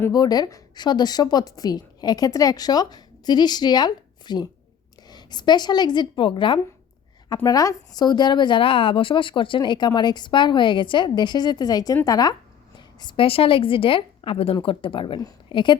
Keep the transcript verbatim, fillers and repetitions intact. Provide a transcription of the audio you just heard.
বোর্ডের সদস্যপদ ফি, এক্ষেত্রে একশো তিরিশ Real free. Special exit programme, আপনারা সৌদি আরবে যারা বসবাস করছেন, একামার এক্সপায়ার হয়ে গেছে, দেশে যেতে চাইছেন, তারা স্পেশাল এক্সিটের আবেদন করতে পারবেন। এক্ষেত্রে।